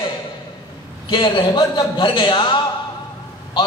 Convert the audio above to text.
कि रहबर जब घर गया। और